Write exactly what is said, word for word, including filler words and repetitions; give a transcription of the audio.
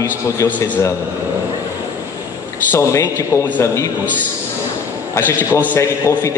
Bispo diocesano. Somente com os amigos a gente consegue confidenciar.